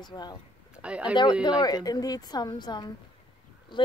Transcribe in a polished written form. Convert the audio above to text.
As well. I really liked There were them. Indeed some.